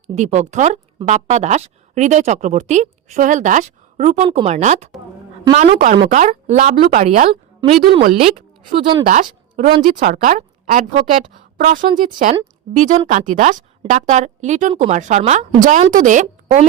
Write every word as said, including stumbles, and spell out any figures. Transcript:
দীপক ধর, বাপ্পা দাস, হৃদয় চক্রবর্তী, সোহেল দাস, রূপন কুমার নাথ, মানু কর্মকার, লাবলু পাড়িয়াল, মৃদুল মল্লিক, সুজন দাস, রঞ্জিত সরকার, অ্যাডভোকেট প্রসেনজিৎ সেন, বিজন কান্তি দাস, ডাক্তার লিটন কুমার শর্মা, জয়ন্ত দে।